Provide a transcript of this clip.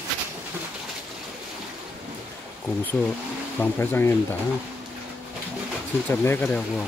공수 방패장입니다. 진짜 메가리하고.